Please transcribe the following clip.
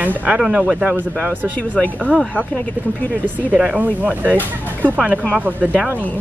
And I don't know what that was about. So she was like, oh, how can I get the computer to see that I only want the coupon to come off of the Downy?